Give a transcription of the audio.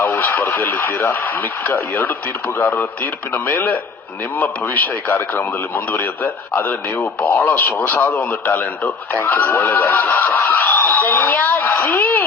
ತಾವು ಸ್ಪರ್ಧೆಯಲ್ಲಿದ್ದೀರಾ. ಮಿಕ್ಕ ಎರಡು ತೀರ್ಪುಗಾರರ ತೀರ್ಪಿನ ಮೇಲೆ ನಿಮ್ಮ ಭವಿಷ್ಯ ಈ ಕಾರ್ಯಕ್ರಮದಲ್ಲಿ ಮುಂದುವರಿಯುತ್ತೆ. ಆದ್ರೆ ನೀವು ಬಹಳ ಸೊಗಸಾದ ಒಂದು talent. Thank you. ಒಳ್ಳೇದಾಗ್ಲಿ. Dhanya G.